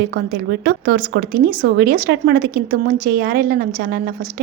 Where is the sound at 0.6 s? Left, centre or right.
Right.